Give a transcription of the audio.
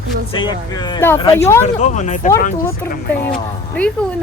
Це як Да, раніше Файон, Кордова, на Форт Лодердейл. Приїхали.